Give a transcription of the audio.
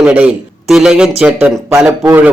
ഇടയിൽ തിലകൻ ചേട്ടൻ പലപ്പോഴും.